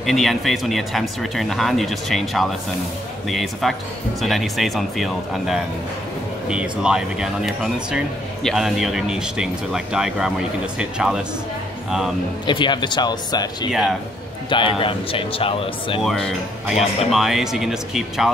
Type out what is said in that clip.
In the end phase, when he attempts to return the hand, you just chain Chalice and negates effect. So then he stays on field, and then he's live again on your opponent's turn. Yeah. And then the other niche things with like Diagram, where you can just hit Chalice. If you have the Chalice set, you can Diagram, chain Chalice, and or I guess Demise, you can just keep Chalice.